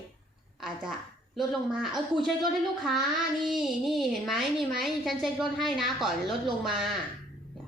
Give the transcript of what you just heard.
อาจจะลดลงมาเออกูเช็ครถให้ลูกค้า นี่นี่เห็นไหมนี่ไหมฉันเช็ครถให้นะก่อนลดลงมา